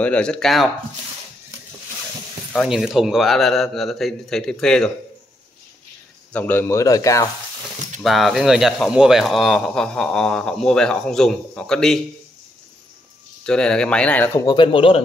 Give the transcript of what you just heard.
Mới đời rất cao. Các bác nhìn cái thùng các bạn đã thấy phê rồi. Dòng đời mới đời cao. Và cái người Nhật họ mua về họ mua về họ không dùng, họ cất đi. Cho nên là cái máy này nó không có vết môi đốt.